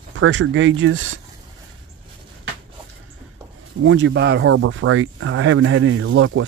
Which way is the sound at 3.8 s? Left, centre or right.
Right.